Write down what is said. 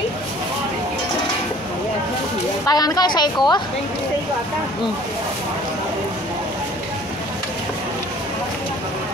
大眼雞四個啊。四個得。嗯。